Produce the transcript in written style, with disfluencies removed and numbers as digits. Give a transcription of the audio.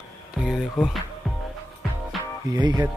तो ये देखो, यही है।